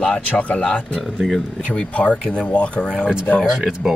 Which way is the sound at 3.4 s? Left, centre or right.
Centre.